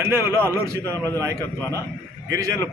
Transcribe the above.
మన్యంలో అల్లూరి సీతారామరాజు నాయకత్వాన గిరిజనులు.